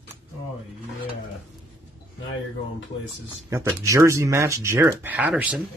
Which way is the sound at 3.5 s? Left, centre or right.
Centre.